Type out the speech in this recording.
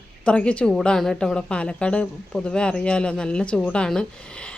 അത്രയ്ക്ക് ചൂടാണ് കേട്ടോ ഇവിടെ. പാലക്കാട് പൊതുവെ അറിയാമല്ലോ, നല്ല ചൂടാണ്.